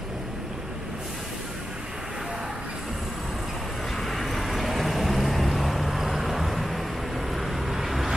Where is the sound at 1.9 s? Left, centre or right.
Centre.